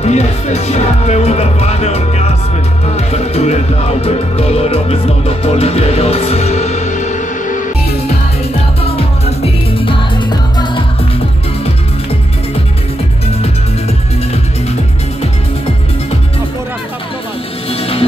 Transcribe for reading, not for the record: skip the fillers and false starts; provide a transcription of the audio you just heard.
Jesteś jak te udawane orgazmy, za które dałbym kolorowy z Monopoly pieniądz.